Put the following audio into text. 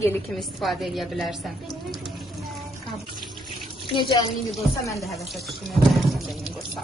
Geli kimi istifadə eləyə bilərsən. Necə əlini yudunsa mən də həvəsə düşdüm. Sən də yuyun.